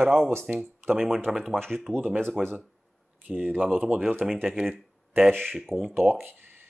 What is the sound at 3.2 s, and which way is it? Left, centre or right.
Speech, right.